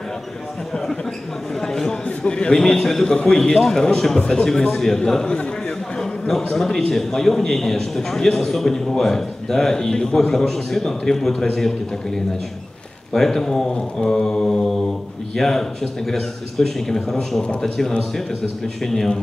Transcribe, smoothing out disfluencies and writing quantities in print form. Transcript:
Вы имеете в виду, какой есть хороший портативный свет, да? Ну, смотрите, мое мнение, что чудес особо не бывает, да, и любой хороший свет, он требует розетки, так или иначе. Поэтому я, честно говоря, с источниками хорошего портативного света, за исключением